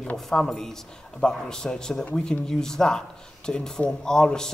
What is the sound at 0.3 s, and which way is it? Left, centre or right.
Speech, centre.